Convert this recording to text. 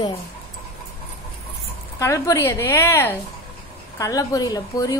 கடலப்பொரி, அது கடலப்பொரி இல்லை, பொரி.